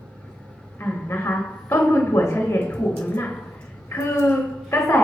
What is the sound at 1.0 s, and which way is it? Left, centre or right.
Speech, left.